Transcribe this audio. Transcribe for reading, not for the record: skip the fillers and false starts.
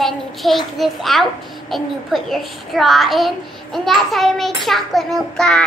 Then you take this out and you put your straw in, and that's how you make chocolate milk, guys.